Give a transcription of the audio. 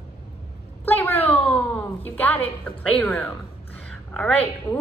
Playroom! You got it, the playroom. All right,